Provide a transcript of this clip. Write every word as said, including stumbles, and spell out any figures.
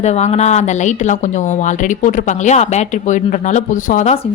வாங்கினா அந்த லைட்டெல்லாம் கொஞ்சம் ஆல்ரெடி போட்டிருப்பாங்க இல்லையா, பேட்டரி போயிடுன்றனால புதுசாக தான்.